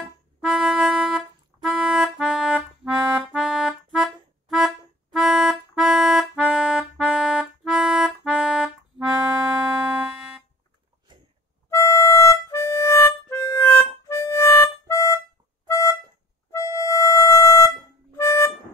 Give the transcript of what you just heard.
(no speech)